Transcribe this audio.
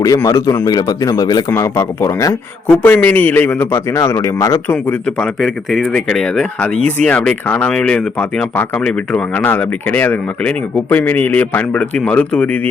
மருத்துவ நன்மைகளை பற்றி நம்ம விளக்கமாக பார்க்க போகிறோங்க. குப்பைமேனி இலை வந்து பார்த்தீங்கன்னா அதனுடைய மகத்துவம் குறித்து பல பேருக்கு தெரிவதே கிடையாது. அது ஈஸியாக அப்படியே காணாமலே வந்து பார்த்தீங்கன்னா பார்க்காமலே விட்டுருவாங்க. ஆனால் அது அப்படி கிடையாதுங்க மக்களே. நீங்கள் குப்பைமேனி இலையை பயன்படுத்தி மருத்துவ ரீதியாக